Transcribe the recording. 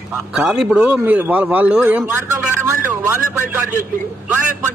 కాదు, ఇప్పుడు మీరు వాళ్ళు ఏం వార్తలు రాయమంటే వాళ్ళే బైకాట్ చేసి.